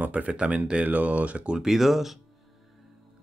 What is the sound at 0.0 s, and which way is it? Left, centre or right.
Speech, right.